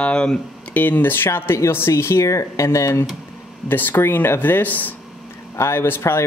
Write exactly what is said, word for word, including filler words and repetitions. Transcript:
Um, in the shot that you'll see here, and then the screen of this, I was probably